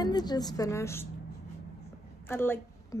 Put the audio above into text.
And it just finished at like